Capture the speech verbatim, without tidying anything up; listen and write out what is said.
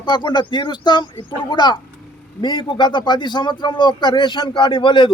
తప్పకుండా తీరుస్తాం. ఇప్పుడు కూడా మీకు గత పది సంవత్సరంలో ఒక్క రేషన్ కార్డు ఇవ్వలేదు.